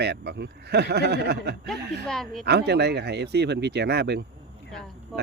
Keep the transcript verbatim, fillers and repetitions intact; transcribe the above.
ปดบ่ จักคิดว่าเฮ็ด เอาจังใดก็ให้ FC เพิ่นพิจารณาเบิ่ง จ้ะ